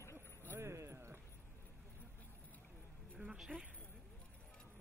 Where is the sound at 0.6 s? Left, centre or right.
Right.